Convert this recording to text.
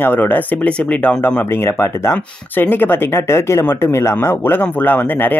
அவரோட சிபிலி சிபிலி Tom Tom அப்படிங்கிற பாட்டு தான். ஸோ இன்றைக்கி பார்த்தீங்கன்னா டர்க்கியில் மட்டும் இல்லாமல் உலகம் ஃபுல்லாக வந்து நிறைய